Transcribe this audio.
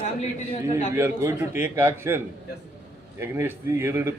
We are going to take action against the erred.